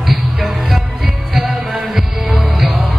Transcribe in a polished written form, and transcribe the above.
กับคำที่เธอมาร่วงรอ